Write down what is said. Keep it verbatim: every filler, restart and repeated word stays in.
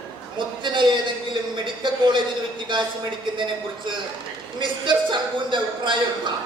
മുത്തിനെ ഏതെങ്കിലും മെഡിക്കൽ കോളേജിൽ വിറ്റ് കാശ് മേടിക്കുന്നതിനെ കുറിച്ച് മിസ്റ്റർ ശങ്കുവിന്റെ അഭിപ്രായം എന്താ?